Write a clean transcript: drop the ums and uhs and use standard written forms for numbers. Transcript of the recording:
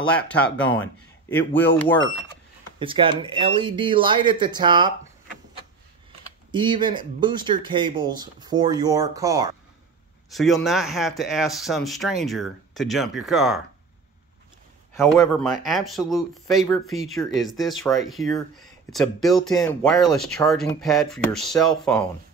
Laptop going. It will work. It's got an LED light at the top, even booster cables for your car. So you'll not have to ask some stranger to jump your car. However, my absolute favorite feature is this right here. It's a built-in wireless charging pad for your cell phone.